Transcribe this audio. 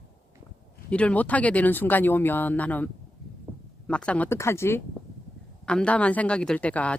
일을 못하게 되는 순간이 오면 나는 막상 어떡하지? 암담한 생각이 들 때가.